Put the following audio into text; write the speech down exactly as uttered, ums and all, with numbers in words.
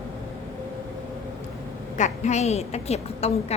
กัดให้ตะเข็บเขาตรงกัน